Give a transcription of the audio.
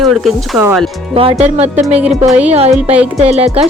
ఉడికించుకోవాలి. వాటర్ మొత్తం ఎగిరిపోయి ఆయిల్ పైకి తేలాక.